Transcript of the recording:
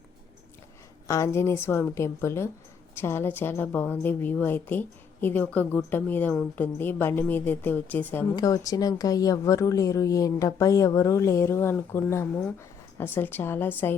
ఆంజనేయ స్వామి temple చాలా చాలా బాగుంది వ్యూ అయితే. ఇది ఒక గుట్ట మీద ఉంటుంది. బండి మీద అయితే వచ్చేసాము. ఇంకా వచ్చినాక ఎవ్వరూ లేరు. ఏంటబ్బా ఎవరూ లేరు అనుకున్నాము. అసలు చాలా.